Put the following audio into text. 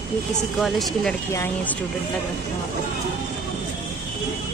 ये किसी कॉलेज की लड़कियां आई हैं, स्टूडेंट लग रहे हैं वहाँ पर।